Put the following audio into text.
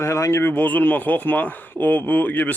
Herhangi bir bozulma, kokma, o bu gibi.